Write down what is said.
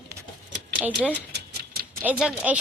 এই যে এই।